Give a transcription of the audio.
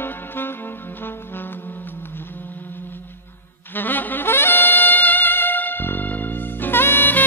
(no speech)